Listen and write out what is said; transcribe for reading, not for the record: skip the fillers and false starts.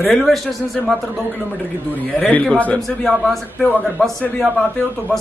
Railway station से मात्र 2 kilometre की दूरी है। रेल के माध्यम से भी आप आ सकते हो, अगर बस से भी आप आते हो तो बस।